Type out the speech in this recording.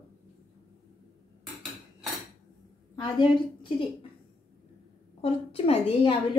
ആദ്യം ഒരു ഇച്ചിരി കുറച്ച് മതി. ഈ അവിൽ.